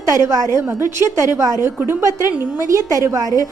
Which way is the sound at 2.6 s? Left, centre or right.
Right.